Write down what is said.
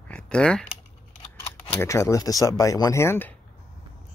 Right there. I'm going to try to lift this up by one hand.